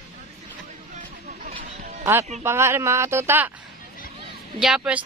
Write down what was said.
At pangalan mga katuta. Jappers.